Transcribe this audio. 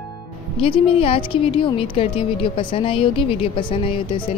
ये थी मेरी आज की वीडियो। उम्मीद करती हूँ वीडियो पसंद आई होगी। वीडियो पसंद आई हो तो इसे